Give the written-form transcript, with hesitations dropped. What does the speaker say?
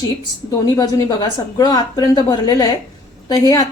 Chips दोन्ही बाजूनी बघा सगळं आतपर्यंत भरलेलं आहे. तर हे.